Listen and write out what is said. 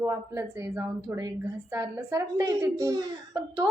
आपलंच आहे, जाऊन थोडं एक घास चारलं, सरकतंय तिथून. पण तो.